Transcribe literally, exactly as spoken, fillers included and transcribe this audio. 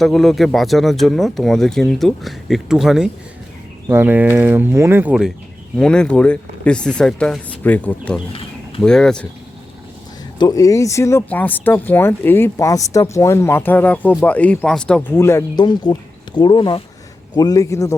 পাতাগুলোকে বাঁচানোর জন্য তোমাদের কিন্তু একটুখানি মানে মনে করে মনে করে পেস্টিসাইডটা স্প্রে করতে হবে, বোঝা গেছে? তো এই ছিল পাঁচটা পয়েন্ট। এই পাঁচটা পয়েন্ট মাথায় রাখো বা এই পাঁচটা ভুল একদম করো না, করলে কিন্তু।